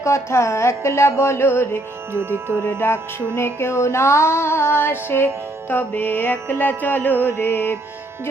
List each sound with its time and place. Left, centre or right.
0.0 s music: left
2.1 s music: right
2.8 s music: left